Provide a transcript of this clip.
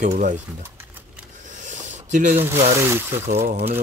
올라와 있습니다. 찔레덩굴 아래에 있어서 어느